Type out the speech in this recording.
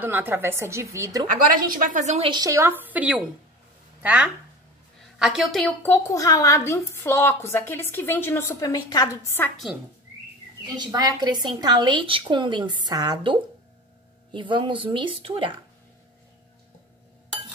Na travessa de vidro. Agora a gente vai fazer um recheio a frio, tá? Aqui eu tenho coco ralado em flocos, aqueles que vendem no supermercado de saquinho. A gente vai acrescentar leite condensado e vamos misturar.